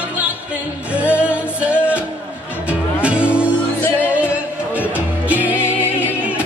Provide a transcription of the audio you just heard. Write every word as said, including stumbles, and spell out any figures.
Love's a loser game.